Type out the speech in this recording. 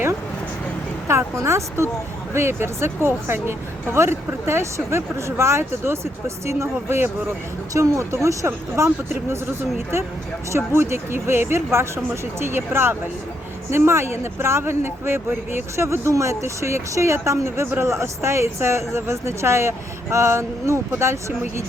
Так, у нас тут вибір, закохані. Говорить про те, що ви проживаєте досвід постійного вибору. Чому? Тому що вам потрібно зрозуміти, що будь-який вибір в вашому житті є правильним. Немає неправильних виборів. І якщо ви думаєте, що якщо я там не вибрала ось те, і це визначає, ну, подальші мої